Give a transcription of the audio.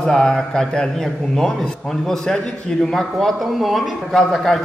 A cartelinha com nomes, onde você adquire uma cota, um nome. No caso da